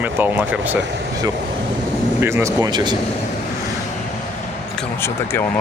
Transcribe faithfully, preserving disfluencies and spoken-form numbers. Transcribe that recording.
Метал нахер все. Все. Бізнес кончився. Короче, таке воно.